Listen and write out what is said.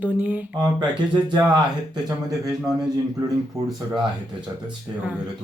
दोन्ही? पॅकेजेस ज्या आहेत त्याच्यामध्ये veg, non veg including food सगळं आहे त्याच्यातच, स्टे वगैरे.